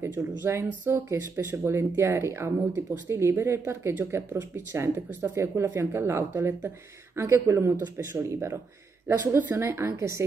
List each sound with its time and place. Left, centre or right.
0.0 s speech: right